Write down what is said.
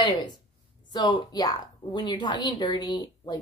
Anyways, so yeah, when you're talking dirty, like,